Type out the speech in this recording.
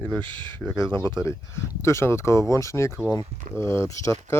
Ilość, jaka jest na baterii. Tu jeszcze dodatkowo włącznik, mam przyczepkę.